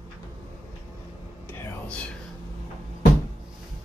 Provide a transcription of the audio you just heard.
Tails.